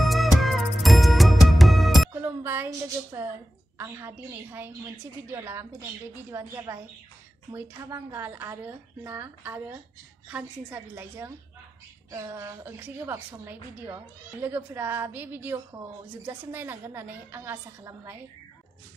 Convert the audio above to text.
खुलुमबाय लोगोफोर, आंहा दिनैहाय मोनसे भिडिअ लानानै फैदों। बे भिडिअआनो जाबाय मैथा बांगाल आरो ना आरो खानसिंसा बिलाइजों ओंख्रि गोबाब संनाय भिडिअ। लोगोफोरा बे भिडिअखौ जोबजासिम नायलांगोन होननानै आं आसा खालामबाय।